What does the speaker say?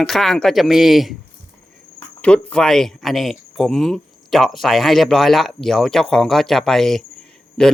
ข้างๆก็จะมี ชุดไฟอันนี้ผมเจาะใส่ให้เรียบร้อยแล้ว เดี๋ยวเจ้าของก็จะไป เดิน